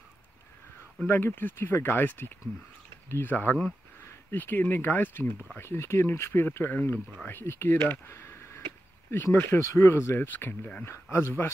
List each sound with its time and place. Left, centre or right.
1.0 s speech: left
6.7 s speech: left